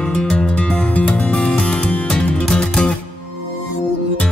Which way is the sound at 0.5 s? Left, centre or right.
Left.